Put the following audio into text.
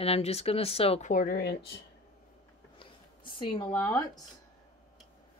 And I'm just going to sew a 1/4 inch seam allowance.